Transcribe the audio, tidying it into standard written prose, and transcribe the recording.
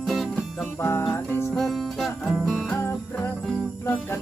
Zambales, Bataan, Abra, Bulacan.